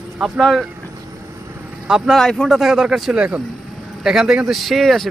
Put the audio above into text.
আপনার আইফোনটা থাকা দরকার ছিল এখন, এখান থেকে কিন্তু সেই আসে।